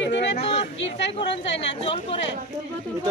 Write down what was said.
দিনে তো গির্জাই করন যায় না, জল পড়ে।